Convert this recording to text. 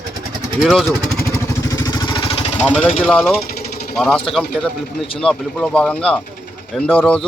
ఈరోజు మా మెదక్ జిల్లాలో మా రాష్ట్ర కమిటీ ఏదైతే పిలుపునిచ్చిందో ఆ పిలుపులో భాగంగా రెండో రోజు.